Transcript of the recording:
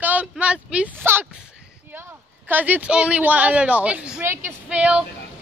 Must be sucks. Yeah. Because it's only $100. Its brake is fail.